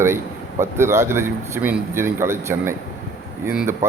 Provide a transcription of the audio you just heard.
10 Rajalakshmi engineering college, Chennai. இந்த.